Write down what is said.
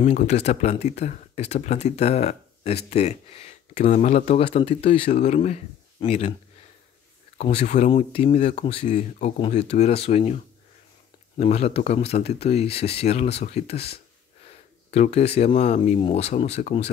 Me encontré esta plantita, que nada más la tocas tantito y se duerme. Miren, como si fuera muy tímida, como si tuviera sueño. Nada más la tocamos tantito y se cierran las hojitas. Creo que se llama mimosa, no sé cómo se